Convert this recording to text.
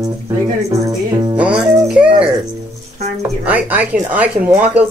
They gotta go to bed. Well, I don't care. Time to get ready. I can walk out.